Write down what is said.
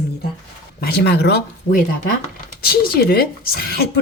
마지막으로 위에다가 치즈를 살.